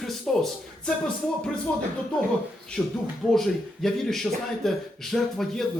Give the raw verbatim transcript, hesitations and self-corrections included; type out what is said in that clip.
Христос. Це призво- призводить до того, що Дух Божий, я вірю, що, знаєте, жертва єдності.